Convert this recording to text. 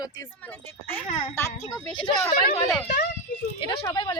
তার থেকেও বেশি এটা সবাই বলে, এটা সবাই বলে।